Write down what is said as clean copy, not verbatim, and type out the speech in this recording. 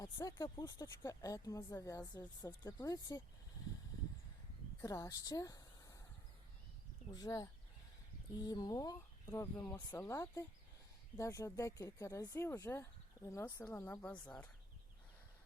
А це капусточка Етма зав'язується в теплиці краще. Вже їмо, робимо салати. Навіть декілька разів вже виносила на базар.